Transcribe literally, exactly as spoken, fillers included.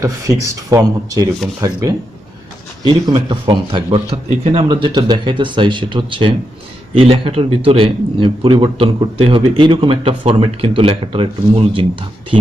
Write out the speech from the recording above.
একটা fixed form হচ্ছে এরকম থাকবে, এরকম একটা ফর্ম থাকবে। অর্থাৎ এখানে আমরা যেটা দেখাইতে চাই সেটা হচ্ছে এই লেখাটার ভিতরে পরিবর্তন করতে হবে এরকম একটা ফরম্যাট, কিন্তু লেখাটার একটা মূল থিম।